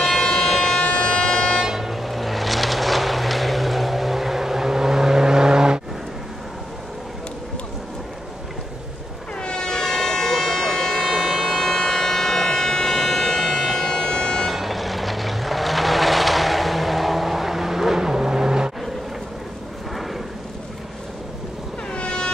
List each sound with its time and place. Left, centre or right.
0.0 s civil defense siren: centre
0.7 s a sound: centre
1.2 s music: centre
1.7 s vehicle: centre
9.4 s a sound: centre
14.4 s vehicle: centre
21.9 s vehicle: left